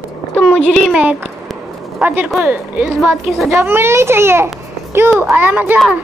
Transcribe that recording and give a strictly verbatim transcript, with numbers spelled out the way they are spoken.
तू मुजरिम है एक, और तेरे को इस बात की सजा मिलनी चाहिए। क्यों आया मजा?